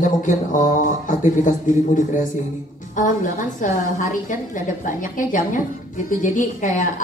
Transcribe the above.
Mungkin aktivitas dirimu di kreasi ini. Alhamdulillah kan sehari kan ada banyaknya jamnya gitu. Jadi kayak.